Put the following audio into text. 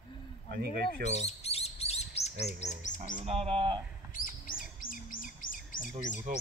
안녕히 가십시오. 아이고. 사요나라. 감독이 무서워.